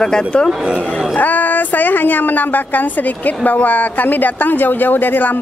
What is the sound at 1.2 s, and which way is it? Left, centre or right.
A woman's voice, left.